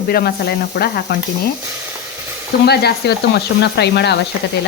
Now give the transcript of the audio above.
ರುಬ್ಬಿರೋ ಮಸಾಲೆನೂ ಕೂಡ ಹಾಕೊತೀನಿ. ತುಂಬ ಜಾಸ್ತಿ ಹೊತ್ತು ಮಶ್ರೂಮ್ನ ಫ್ರೈ ಮಾಡೋ ಅವಶ್ಯಕತೆ ಇಲ್ಲ.